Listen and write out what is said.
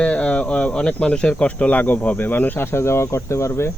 অনেক মানুষের কষ্ট লাঘব হবে, মানুষ আসা যাওয়া করতে পারবে।